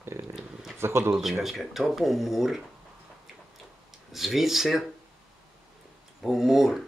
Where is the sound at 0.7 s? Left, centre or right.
Right.